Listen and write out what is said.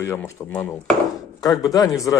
Я, может, обманул. Как бы, да, невзрачно.